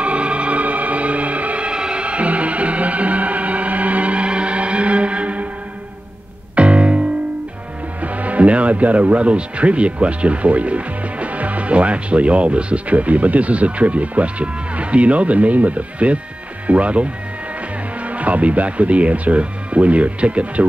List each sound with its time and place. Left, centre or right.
0.0 s music: right
1.7 s music: right
6.5 s music: right
8.0 s speech: right